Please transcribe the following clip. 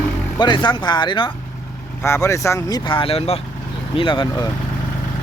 บ่ได้สั่งผ้าเด้เนาะ ผ้าบ่ได้สั่ง มีผ้าแล้วแม่นบ่ มีแล้วกัน เออ